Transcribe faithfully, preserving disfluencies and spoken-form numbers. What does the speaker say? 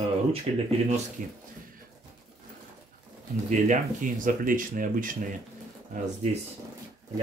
Ручка для переноски. Две лямки заплечные обычные. Здесь.